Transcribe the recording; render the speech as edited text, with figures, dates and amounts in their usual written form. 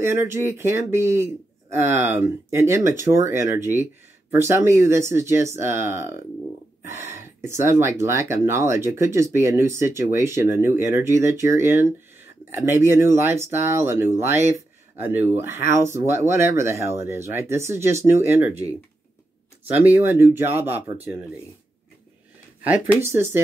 Energy can be an immature energy. For some of you, this is just, it's not like lack of knowledge. It could just be a new situation, a new energy that you're in. Maybe a new lifestyle, a new life, a new house, whatever the hell it is, right? This is just new energy. Some of you, a new job opportunity. High Priestess.